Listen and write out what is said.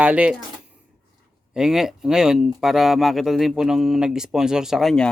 Tali. Eh, ngayon, para makita din po ng nag-sponsor sa kanya,